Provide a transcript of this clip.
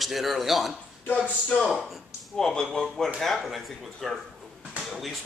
Did early on. Doug Stone. Well, but what happened, I think, with Garth, at least.